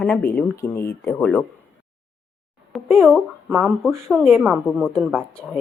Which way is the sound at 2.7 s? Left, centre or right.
Centre.